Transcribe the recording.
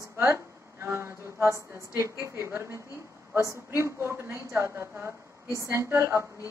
पर जो था स्टेट के फेवर में थी और सुप्रीम कोर्ट नहीं चाहता था कि सेंट्रल अपनी।